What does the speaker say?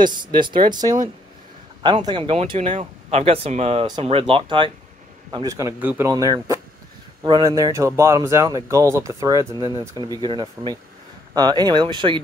This thread sealant, I don't think I'm going to now. I've got some red Loctite. I'm just going to goop it on there and run in there until it bottoms out and it gulls up the threads, and then it's going to be good enough for me. Anyway, let me show you.